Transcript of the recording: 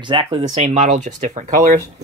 Exactly the same model, just different colors.